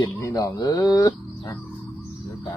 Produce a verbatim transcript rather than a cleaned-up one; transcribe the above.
พี่น้องเออ นะ บรรยากาศ